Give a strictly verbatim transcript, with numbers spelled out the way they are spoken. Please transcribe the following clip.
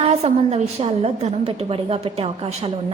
సంబంధ విషయాల్లో ధనం పెట్టుబడిగా పెట్టే అవకాశాలు ఉన్నాయి.